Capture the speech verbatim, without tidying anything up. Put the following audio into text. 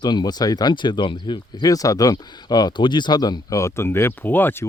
뭐 사회단체든 회사든 어, 도지사든 어, 어떤 내 부하 직원.